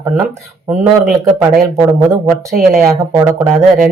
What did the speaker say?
முன்னோர்களுக்கு படையல் போடும்போது ஒற்றை இலையாக போடக்கூடாது.